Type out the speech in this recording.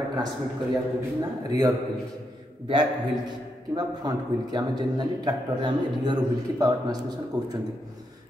Transmit କରିବା କେଉଁଠି ନା ରିଅର୍ ହ୍ୱିଲ୍କି, ବ୍ୟାକ୍ ହ୍ୱିଲ୍କି କିମ୍ବା ଫ୍ରଣ୍ଟ ହ୍ୱିଲ୍କି। ଆମେ ଜେନେରାଲି ଟ୍ରାକ୍ଟରରେ ଆମେ ରିଅର୍ ହ୍ୱିଲ୍କି ପାୱାର ଟ୍ରାନ୍ସମିସନ୍ କରୁଛନ୍ତି।